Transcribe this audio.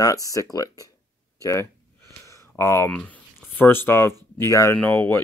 Not cyclic. Okay. First off, you got to know what